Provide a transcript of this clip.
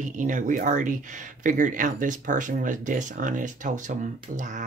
You know, we already figured out this person was dishonest, told some lie.